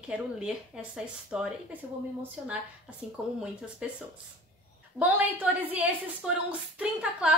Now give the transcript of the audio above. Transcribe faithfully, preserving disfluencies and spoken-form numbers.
Quero ler essa história e ver se eu vou me emocionar, assim como muitas pessoas. Bom, leitores, e esses foram os trinta clássicos.